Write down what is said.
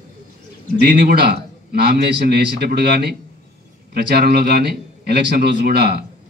దీన్ని కూడా నామినేషన్లు వేసేటప్పుడు కానీ, ప్రచారంలో కానీ, ఎలక్షన్ రోజు కూడా.